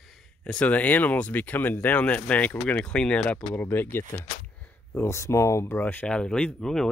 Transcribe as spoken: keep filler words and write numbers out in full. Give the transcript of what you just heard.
And so the animals will be coming down that bank. We're gonna clean that up a little bit, get the little small brush out of it. We're gonna